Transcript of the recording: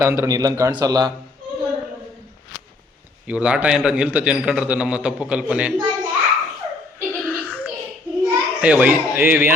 ಅಂದ್ರೆ ನಿಲ್ಲಂಗೆ ಕಾಣಿಸಲ್ಲ. ಇವ್ರದ್ದು ಆಟ ಏನಾರ ನಿಲ್ತತಿ ಅನ್ಕೊಂಡ್ರದು ನಮ್ಮ ತಪ್ಪು ಕಲ್ಪನೆ. ಏ ವೈ ಏ.